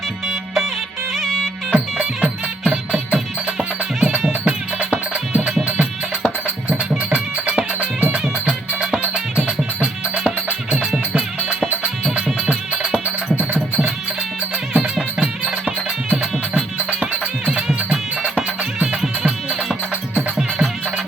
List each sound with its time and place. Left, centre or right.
1.1 s music: centre
1.7 s music: centre
14.9 s music: centre